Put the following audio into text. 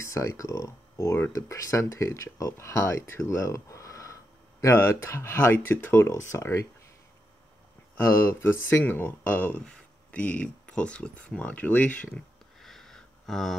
Cycle, or the percentage of high to low, high to total, sorry, of the signal of the pulsewidth modulation.